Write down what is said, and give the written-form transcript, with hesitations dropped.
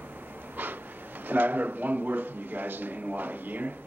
And I heard one word from you guys in what, a year?